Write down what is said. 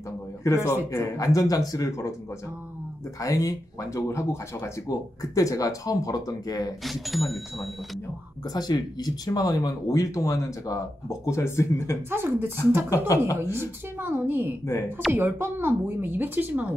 거예요. 그래서 수 있죠. 예, 안전장치를 걸어둔 거죠. 근데 다행히 만족을 하고 가셔가지고 그때 제가 처음 벌었던 게 27만 6천 원이거든요. 그러니까 사실 27만 원이면 5일 동안은 제가 먹고 살 수 있는. 사실 근데 진짜 큰 돈이에요. 27만 원이 네. 사실 10번만 모이면 270만 원.